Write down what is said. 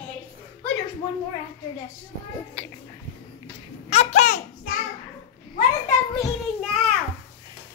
But there's one more after this. Okay, so what is the meaning now?